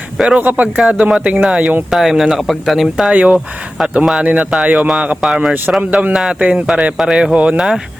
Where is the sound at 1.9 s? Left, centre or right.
Centre.